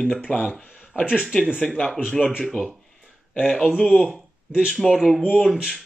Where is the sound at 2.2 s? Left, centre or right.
Centre.